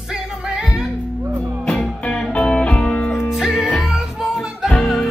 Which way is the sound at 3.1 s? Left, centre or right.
Centre.